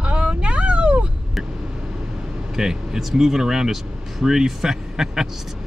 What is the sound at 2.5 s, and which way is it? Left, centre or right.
Speech, centre.